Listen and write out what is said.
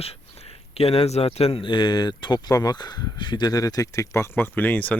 Genel zaten toplamak, fidelere tek tek bakmak bile insanı